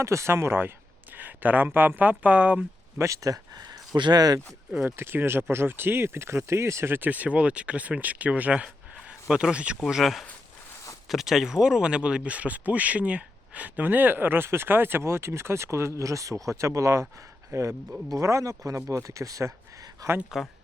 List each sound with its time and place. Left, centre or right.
0.0 s speech: right; by 2.6 s centre
3.0 s speech: right
4.7 s speech: centre
4.9 s speech: right; by 9.7 s centre
9.9 s speech: centre; by 20.1 s right
20.3 s speech: centre